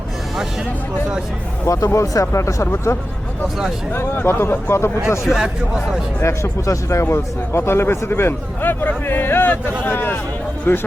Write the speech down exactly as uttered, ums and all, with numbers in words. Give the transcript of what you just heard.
আশি পঁচাশি। কত বলছে আপনারটা সর্বোচ্চ? পঁচাশি। কত কত? পঁচাশি? একশো পঁচাশি। একশো পঁচাশি টাকা বলছে। কত হলে বেশি দিবেন? দুইশো।